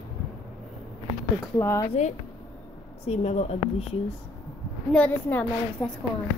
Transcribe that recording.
The closet. See Mello ugly shoes. No, that's not Mello's. That's Quan.